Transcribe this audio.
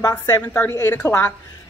About 7:30, 8 o'clock.